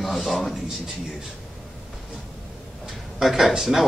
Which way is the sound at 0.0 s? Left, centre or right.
Centre.